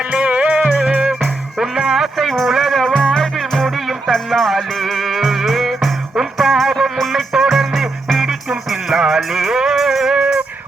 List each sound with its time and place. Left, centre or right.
0.1 s music: right
2.1 s music: centre
2.9 s music: centre